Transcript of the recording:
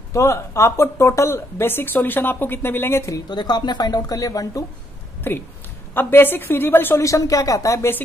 तो आपको total basic solution आपको कितने मिलेंगे, 3। तो देखो आपने फाइंड आउट कर लिया 1 2 3। अब basic feasible solution क्या कहता है, बेसिक।